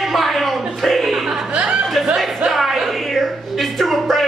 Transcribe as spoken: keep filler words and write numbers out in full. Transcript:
My own pee! Because this guy here is too afraid.